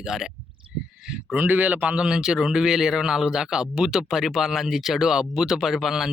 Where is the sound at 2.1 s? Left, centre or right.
Centre.